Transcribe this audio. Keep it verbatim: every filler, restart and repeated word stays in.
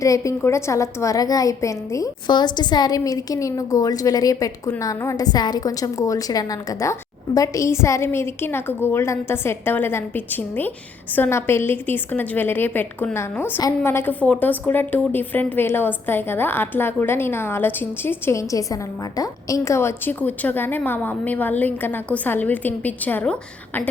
Draping కూడా చాలా త్వరగా అయిపోయింది. ఫస్ట్ శారీ మీదకి నేను గోల్డ్ జ్యువెలరీ పెట్టుకున్నాను. అంటే శారీ కొంచెం గోల్డ్ షేడ్ అన్నాను కదా, బట్ ఈ శారీ మీదకి నాకు గోల్డ్ అంతా సెట్ అవ్వలేదు అనిపించింది. సో నా పెళ్ళికి తీసుకున్న జ్యువెలరీ పెట్టుకున్నాను. అండ్ మనకు ఫొటోస్ కూడా టూ డిఫరెంట్ వేలో వస్తాయి కదా, అట్లా కూడా నేను ఆలోచించి చేంజ్ చేశాను అనమాట. ఇంకా వచ్చి కూర్చోగానే మా మమ్మీ వాళ్ళు ఇంకా నాకు సలివిడి తినిపించారు. అంటే.